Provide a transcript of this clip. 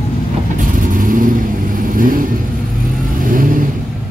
(no speech)